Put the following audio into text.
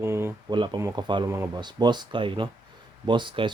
Kung wala pa mo ka-follow, mga boss. Boss Kai, no? Boss Kai.